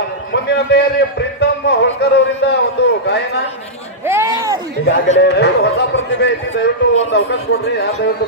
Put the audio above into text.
ಮುಂದಿನ ತಯಾರಿ ಪ್ರೀತಮ್ ಹೋಳ್ಕರ್ ಅವರಿಂದ ಒಂದು ಗಾಯನ. ಈಗಾಗಲೇ ದಯವಿಟ್ಟು ಹೊಸ ಪ್ರತಿಭೆ ಐತಿ, ದಯವಿಟ್ಟು ಒಂದು ಅವಕಾಶ ಕೊಡ್ರಿ. ಯಾರು ದಯವಿಟ್ಟು.